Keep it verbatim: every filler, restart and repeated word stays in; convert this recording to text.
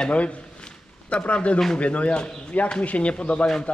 No naprawdę no mówię, no jak, jak mi się nie podobają.